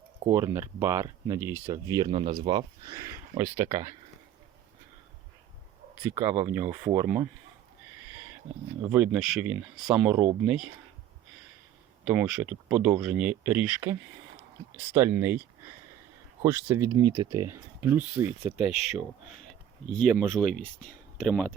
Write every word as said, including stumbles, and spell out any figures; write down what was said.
Корнер Бар, надіюся, вірно назвав. Ось така цікава в нього форма. Видно, що він саморобний, тому що тут подовжені ріжки, стальний. Хочеться відмітити плюси, це те, що є можливість тримати.